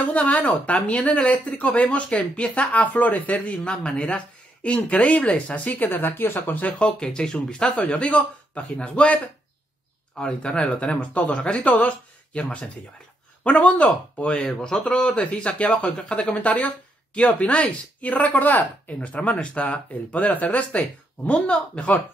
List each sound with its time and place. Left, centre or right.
0.1 s speech: left
5.8 s speech: left
6.6 s speech: centre